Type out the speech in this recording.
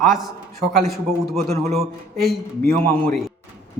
আজ সকালে শুভ উদ্বোধন হলো এই মিও আমোরে।